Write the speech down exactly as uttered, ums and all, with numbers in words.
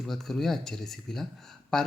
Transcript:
सुरुवात करूया आजच्या रेसिपीला. पार.